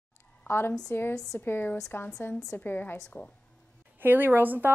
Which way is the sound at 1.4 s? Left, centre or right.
Left.